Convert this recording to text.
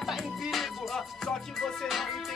Tá em perigo. Só que você não entende.